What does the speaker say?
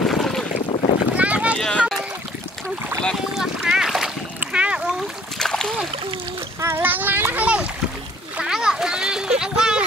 ឡើង ឡើងមកណាលេឡើងឡើងឡើង។